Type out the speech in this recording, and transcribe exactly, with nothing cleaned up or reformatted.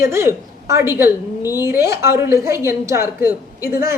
அடிகள் நீரே அருளுக என்றார்க்கு. இதுதான்.